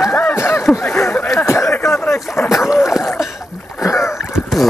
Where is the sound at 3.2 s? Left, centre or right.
Centre.